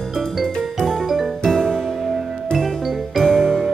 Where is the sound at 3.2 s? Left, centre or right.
Left.